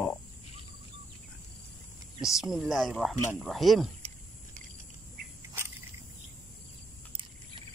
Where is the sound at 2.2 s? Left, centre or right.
Centre.